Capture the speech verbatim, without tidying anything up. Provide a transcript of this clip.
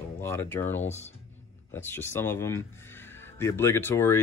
A lot of journals. That's just some of them. The obligatory.